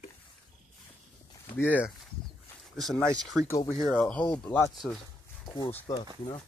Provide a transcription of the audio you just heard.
Yeah, it's a nice creek over here. A whole lots of cool stuff, you know.